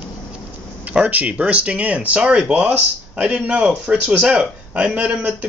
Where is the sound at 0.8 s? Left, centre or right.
Right.